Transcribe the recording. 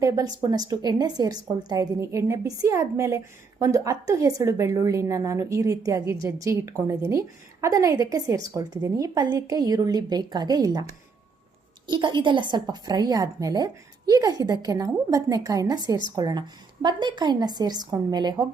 Table ಸ್ಪೂನಷ್ಟು ಎಣ್ಣೆ ಸೇರಿಸ್ಕೊಳ್ತಾ ಇದ್ದೀನಿ. ಎಣ್ಣೆ ಬಿಸಿ ಆದಮೇಲೆ ಒಂದು 10 ಹೆಸಳು ಬೆಳ್ಳುಳ್ಳಿನ ನಾನು ಈ ರೀತಿಯಾಗಿ ಜಜ್ಜಿ ಇಟ್ಕೊಂಡಿದ್ದೀನಿ, ಅದನ್ನು ಇದಕ್ಕೆ ಸೇರಿಸ್ಕೊಳ್ತಿದ್ದೀನಿ. ಈ ಪಲ್ಯಕ್ಕೆ ಈರುಳ್ಳಿ ಬೇಕಾಗೇ ಇಲ್ಲ. ಈಗ ಇದೆಲ್ಲ ಸ್ವಲ್ಪ ಫ್ರೈ ಆದಮೇಲೆ ಈಗ ಇದಕ್ಕೆ ನಾವು ಬದನೆಕಾಯಿನ ಸೇರಿಸ್ಕೊಳ್ಳೋಣ. ಬದನೆಕಾಯಿನ ಸೇರಿಸ್ಕೊಂಡ್ಮೇಲೆ.